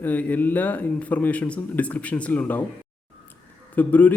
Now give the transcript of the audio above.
എല്ലാ ഇൻഫർമേഷൻസും ഡിസ്ക്രിപ്ഷൻസിലുണ്ടാവും. ഫെബ്രുവരി.